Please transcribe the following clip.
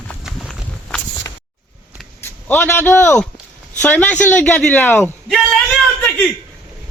ও দাদু, 6 মাসে লেগা দিলাও। গেলে নি দেখি।